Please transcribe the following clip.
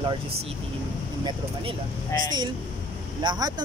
Largest city in Metro Manila. Still, lahat ng